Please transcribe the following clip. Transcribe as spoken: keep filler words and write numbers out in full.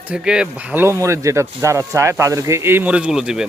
থেকে ভালো মরিচ যেটা যারা চায় তাদেরকে এই মরিচগুলো দিবেন।